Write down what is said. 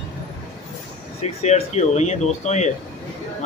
6 years की हो गई हैं दोस्तों ये।